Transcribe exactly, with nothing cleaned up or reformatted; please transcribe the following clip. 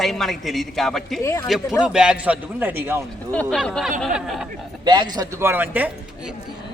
Time మనకి తెలియదు కాబట్టి ఎప్పుడు బ్యాగ్ సర్దుకుని రెడీగా ఉండు. బ్యాగ్ సర్దుకోవడం అంటే.